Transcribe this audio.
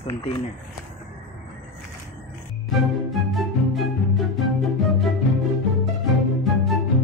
Container.